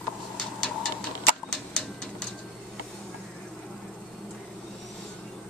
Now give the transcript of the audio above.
(no speech)